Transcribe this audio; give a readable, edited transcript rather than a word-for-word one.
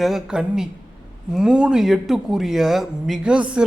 கன்னி 3 8க்குரிய மிக.